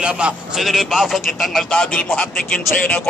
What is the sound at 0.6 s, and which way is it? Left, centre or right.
A man's voice, centre.